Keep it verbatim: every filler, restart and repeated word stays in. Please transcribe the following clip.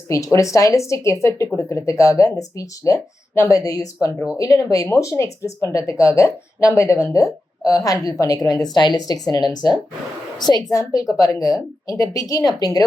Speech. ஒரு stylistic effect கொடுக்கறதுக்காக அந்த ஸ்பீச்சில் நம்ம இதை யூஸ் பண்ணுறோம். இல்லை நம்ம எமோஷன் எக்ஸ்பிரஸ் பண்ணுறதுக்காக நம்ம இதை வந்து ஹேண்டில் பண்ணிக்கிறோம் இந்த ஸ்டைலிஸ்டிக் சினனம்ஸை. ஸோ எக்ஸாம்பிளுக்கு பாருங்க, இந்த பிகின் அப்படிங்கிற.